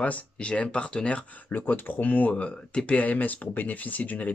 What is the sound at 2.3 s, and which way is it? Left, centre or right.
Speech, left.